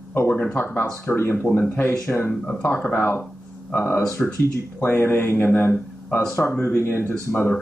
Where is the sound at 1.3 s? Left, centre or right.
Left.